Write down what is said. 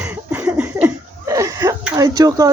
Ay çok.